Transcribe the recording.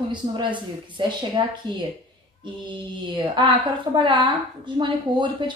Com isso no Brasil, quiser chegar aqui e, ah, quero trabalhar de manicure,